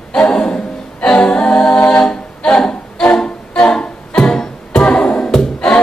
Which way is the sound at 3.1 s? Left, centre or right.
Left.